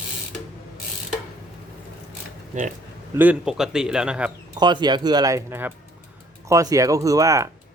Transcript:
เนี่ยลื่นปกติแล้วนะครับ ข้อเสียคืออะไรนะครับ ข้อเสียก็คือว่า